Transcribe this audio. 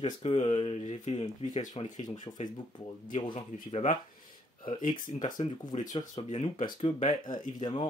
Parce que j'ai fait une publication à l'écrit donc sur Facebook pour dire aux gens qui nous suivent là-bas, et qu'une personne du coup voulait être sûre que ce soit bien nous, parce que bah, évidemment.